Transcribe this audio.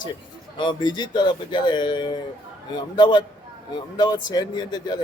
છે. બીજી તરફ જ્યારે અમદાવાદ શહેરની અંદર જ્યારે